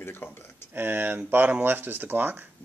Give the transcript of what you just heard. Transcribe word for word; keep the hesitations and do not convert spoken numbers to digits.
Compact. And bottom left is the Glock.